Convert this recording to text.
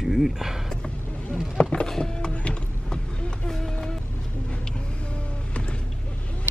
Dude.